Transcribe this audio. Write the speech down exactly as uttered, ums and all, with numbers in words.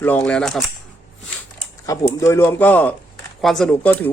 ลองแล้วนะครับ ครับผมโดยรวมก็ความสนุกก็ถือ